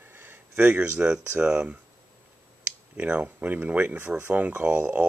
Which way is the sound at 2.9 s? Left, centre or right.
Right.